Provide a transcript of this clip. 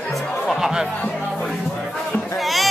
Come on.